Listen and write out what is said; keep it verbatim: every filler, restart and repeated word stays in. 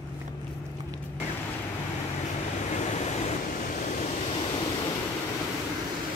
(no speech)